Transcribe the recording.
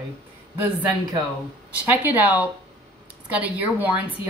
The Zenco. Check it out. It's got a year warranty